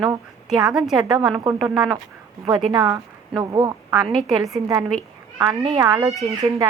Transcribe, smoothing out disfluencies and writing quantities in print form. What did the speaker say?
త్యాగం చేద్దాం అనుకుంటున్నాను. వదిన, నువ్వు అన్నీ తెలిసిందానివి, అన్నీ ఆలోచించిన.